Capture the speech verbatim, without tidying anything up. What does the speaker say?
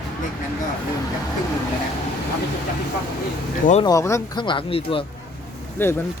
เลขนั้นก็เริ่มจะครึ่งหนึ่งแล้วนะ เอาไปจับปิงปองพี่ หัวมันออกมาทั้งข้างหลังนี่ตัว เลขมัน